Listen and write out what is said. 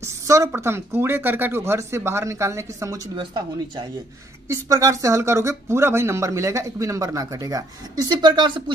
सर्वप्रथम कूड़े करकट को घर से बाहर निकालने की समुचित व्यवस्था होनी चाहिए। इस प्रकार से हल करोगे पूरा भाई नंबर मिलेगा, एक भी नंबर ना कटेगा। इसी प्रकार से।